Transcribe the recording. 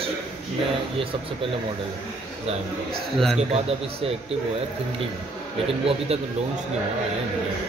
में ये सबसे पहले मॉडल है ज़ाइम का। उसके बाद अब इससे एक्टिव हुआ है थिंकडी में, लेकिन वो अभी तक लॉन्च नहीं हुआ, आया नहीं है।